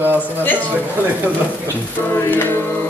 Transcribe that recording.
Ağzına.